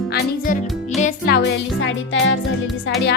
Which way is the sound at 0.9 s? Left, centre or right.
Left.